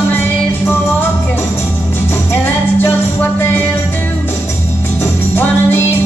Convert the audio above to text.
Made for walking, and that's just what they'll do. One of these.